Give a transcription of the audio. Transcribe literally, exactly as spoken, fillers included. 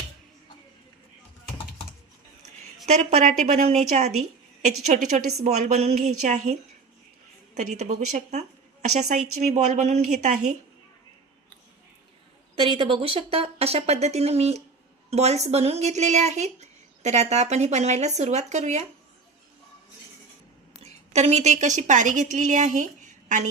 तर पराठे बनवण्याच्या आधी याचे छोटे छोटे बॉल बनवून घ्यायचे आहेत. तर इथं बघू शकता, अशा साईजचे मी बॉल बनवून घेत आहे. तर इथं बघू शकता, अशा पद्धतीने मी बॉल्स बनवून घेतलेले आहेत. तर आता आपण हे बनवायला सुरुवात करूया. तर मी ते कशी पारी घेतलेली आहे आणि.